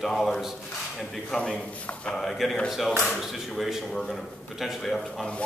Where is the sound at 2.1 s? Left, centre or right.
Centre.